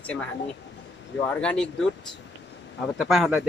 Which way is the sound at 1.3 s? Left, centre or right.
Centre.